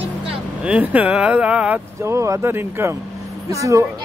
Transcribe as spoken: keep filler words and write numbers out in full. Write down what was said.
Oh, other income. This is.